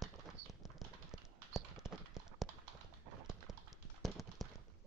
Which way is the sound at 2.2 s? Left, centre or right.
Right.